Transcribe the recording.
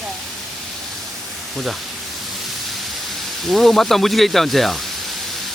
보자. 오, 맞다. 무지개 있다, 은채야.